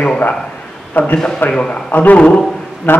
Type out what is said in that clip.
ಪ್ರಯೋಗ, ತದ್ಧಿತ ಪ್ರಯೋಗ. ಅದು.